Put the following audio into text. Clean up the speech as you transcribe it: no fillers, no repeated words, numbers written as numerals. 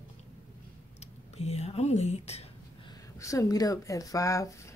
But yeah, I'm late. So meet up at 5.